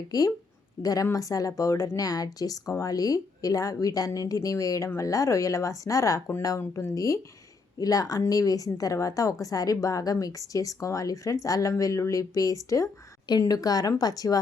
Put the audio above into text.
గరం మసాలా పౌడర్ని యాడ్ చేసుకోవాలి. ఇలా వీటన్నింటినీ వేయడం వల్ల రొయ్యల వాసన రాకుండా ఉంటుంది. ఇలా అన్నీ వేసిన తర్వాత ఒకసారి బాగా మిక్స్ చేసుకోవాలి ఫ్రెండ్స్. అల్లం వెల్లుల్లి పేస్ట్, ఎండు కారం, పచ్చి.